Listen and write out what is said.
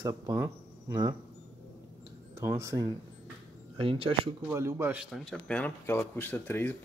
Pan, né? Então, assim, a gente achou que valeu bastante a pena, porque ela custa três e